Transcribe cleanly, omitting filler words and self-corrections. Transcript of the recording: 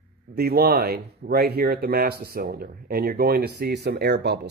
the line right here at the master cylinder, and you're going to see some air bubbles.